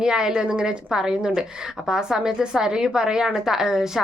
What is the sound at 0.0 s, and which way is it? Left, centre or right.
A woman's voice, centre.